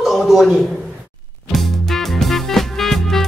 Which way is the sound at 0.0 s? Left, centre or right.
Centre.